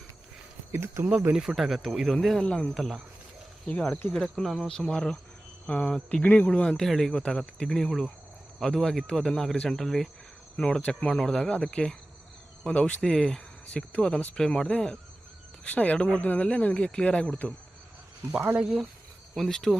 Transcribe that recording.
ಇದು ತುಂಬ ಬೆನಿಫಿಟ್ ಆಗುತ್ತೆ. ಇದೊಂದೇ ಅಲ್ಲ ಅಂತಲ್ಲ, ಈಗ ಅಡಿಕೆ ಗಿಡಕ್ಕೂ ನಾನು ಸುಮಾರು ತಿಗಣಿ ಹುಳು ಅಂತ ಹೇಳಿ ಗೊತ್ತಾಗುತ್ತೆ, ತಿಗಣಿ ಹುಳು ಅದು ಆಗಿತ್ತು. ಅದನ್ನು ಅಗ್ರಿ ಸೆಂಟ್ರಲ್ಲಿ ಚೆಕ್ ಮಾಡಿ ನೋಡಿದಾಗ ಅದಕ್ಕೆ ಒಂದು ಔಷಧಿ ಸಿಕ್ತು. ಅದನ್ನು ಸ್ಪ್ರೇ ಮಾಡಿದೆ. ತಕ್ಷಣ 2-3 ದಿನದಲ್ಲೇ ನನಗೆ ಕ್ಲಿಯರ್ ಆಗಿಬಿಡ್ತು. ಬಾಳೆಗೆ ಒಂದಿಷ್ಟು.